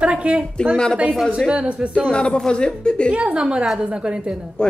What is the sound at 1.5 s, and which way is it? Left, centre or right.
Speech, right.